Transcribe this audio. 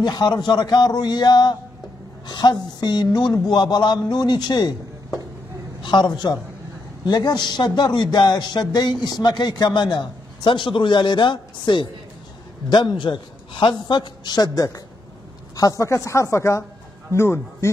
حرف جەڕەکان ڕوویە حەذفی نون بووە، بەڵام نونی چێ؟ حرف جەڕ. لەگەر شەدە ڕوویدا، شەدەی ئیسمەکەی کەمەنە. چەند شت ڕوویدا لێرە؟ سێ. دەمجەک، حەذفەک، شەدەک. حەذفەکە چ حرفەکە؟ نون.